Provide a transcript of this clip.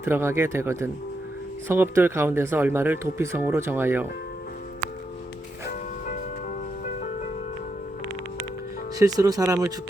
들어가게 되거든 성읍들 가운데서 얼마를 도피성으로 정하여 실수로 사람을 죽게.